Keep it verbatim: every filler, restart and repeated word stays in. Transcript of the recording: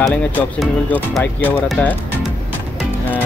डालेंगे chop suey noodle जो fry किया हुआ रहता है।